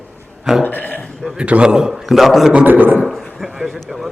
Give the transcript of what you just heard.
হ্যাঁ, এটা ভালো। কিন্তু আপনারা কোনটা করেন?